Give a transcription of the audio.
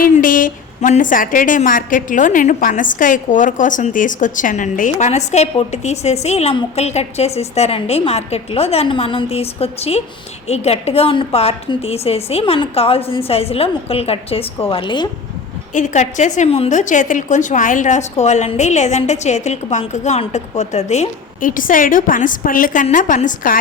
అండి, మొన్న సాటర్డే మార్కెట్లో నేను పనసకాయ కూర కోసం తీసుకొచ్చానండి. పనసకాయ పొట్టు తీసేసి ఇలా ముక్కలు కట్ చేసి ఇస్తారండి మార్కెట్లో. దాన్ని మనం తీసుకొచ్చి ఈ గట్టిగా ఉన్న పార్ట్ని తీసేసి మనకు కావాల్సిన సైజులో ముక్కలు కట్ చేసుకోవాలి. ఇది కట్ చేసే ముందు చేతులకు కొంచెం ఆయిల్ రాసుకోవాలండి, లేదంటే చేతులకు బంకగా అంటుకుపోతుంది. ఇటు సైడు పనస పళ్ళు కన్నా పనసకాయ.